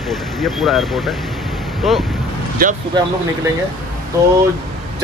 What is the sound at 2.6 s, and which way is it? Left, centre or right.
Speech, right.